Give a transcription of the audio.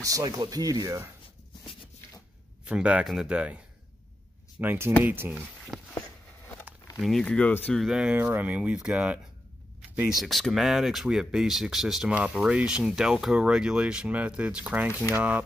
Encyclopedia from back in the day, 1918. I mean, you could go through there. I mean, we've got basic schematics, we have basic system operation, Delco regulation methods, cranking op.